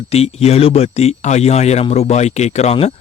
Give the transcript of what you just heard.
75,000 ரூபாய் கேட்குறாங்க.